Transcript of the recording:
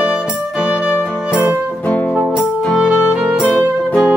(no speech)